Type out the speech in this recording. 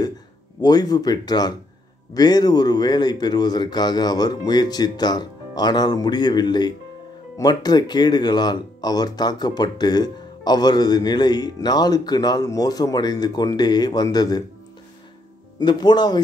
ஓய்வு பெற்றார். வேறு ஒரு வேலை பெறுவதற்காக அவர் முயற்சித்தார். ஆனால் முடியவில்லை. மற்ற கேடுகளால் அவர் தாக்கப்பட்டு அவரது நிலை நாளுக்கு நாள் மோசமடைந்து கொண்டே வந்தது. இந்த பூனாவை